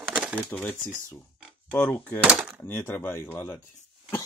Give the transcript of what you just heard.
Tieto veci sú po ruke a netreba ich hľadať.